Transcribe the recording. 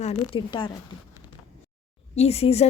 తింటారండి. ఈ సీజన్.